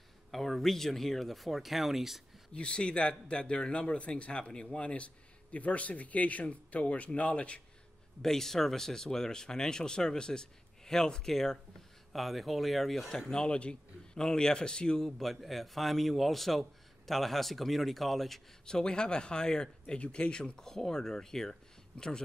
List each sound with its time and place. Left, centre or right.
0.3 s a man's voice: centre
2.5 s speech: left
5.5 s speech: left
8.2 s a man's voice: centre
13.3 s a man's voice: centre
18.7 s speech: centre